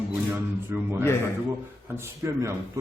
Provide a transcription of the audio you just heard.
문현주 뭐 예. 해가지고 한 10여 명 또.